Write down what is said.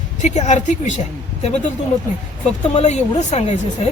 ठीक आहे, आर्थिक विषय आहे, त्याबद्दल दुमत नाही. फक्त मला एवढंच सांगायचं साहेब.